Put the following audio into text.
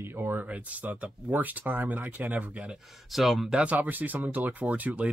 Or it's the worst time and I can't ever get it. So that's obviously something to look forward to later.